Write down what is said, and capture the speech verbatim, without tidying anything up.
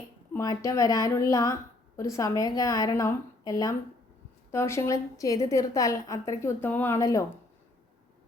മാറ്റം വരാനുള്ള ഒരു സമയം കാരണം എല്ലാം ദോഷങ്ങളും ചെയ്തു തീർത്താൽ അത്രയ്ക്ക് ഉത്തമമാണല്ലോ.